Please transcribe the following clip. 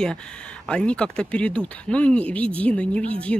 Они как-то перейдут. Ну, не в единую, не в единую.